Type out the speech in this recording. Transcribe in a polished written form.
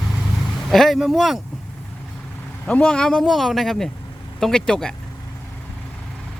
เฮ้ยมะม่วง มะม่วงเอามะม่วงออกนะครับเนี่ยตรงกระจกอ่ะ